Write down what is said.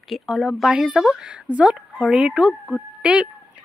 অলপ বাঢ়ি যাব, য'ত শৰীৰটো গোটেই।